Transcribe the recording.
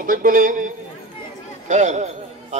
Buni, khen.